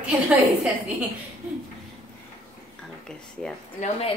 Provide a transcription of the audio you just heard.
Qué lo hice así. Aunque es cierto. No me.